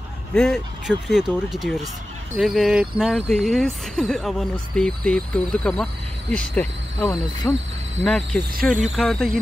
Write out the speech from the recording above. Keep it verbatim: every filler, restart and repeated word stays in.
Ve köprüye doğru gidiyoruz. Evet, neredeyiz? Avanos deyip deyip durduk ama işte Avanos'un merkezi. Şöyle yukarıda yine